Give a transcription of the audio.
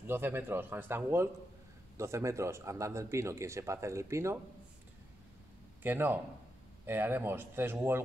12 metros handstand walk, 12 metros andando el pino, quien sepa hacer el pino. Que no, haremos 3 wall.